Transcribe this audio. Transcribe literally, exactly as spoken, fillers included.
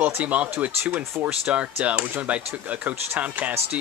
Team off to a two and four start. Uh, we're joined by t- uh, Coach Tom Casteel.